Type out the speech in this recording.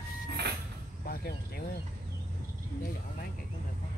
Ba kêu 1 triệu ha. Giá gạo bán kìa cũng được.